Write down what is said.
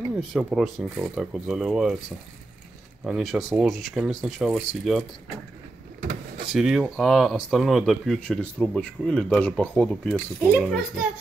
Ну и все простенько вот так вот заливается. Они сейчас ложечками сначала сидят. Сирил, а остальное допьют через трубочку или даже по ходу пьесы. Или просто.